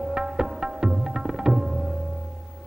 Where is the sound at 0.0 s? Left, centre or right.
Centre.